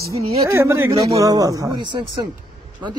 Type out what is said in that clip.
Vignette. إيه، مريقلة، أمورها واضحة. أموري 5 5.